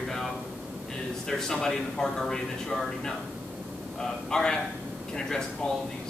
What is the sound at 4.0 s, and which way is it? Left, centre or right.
Speech, centre.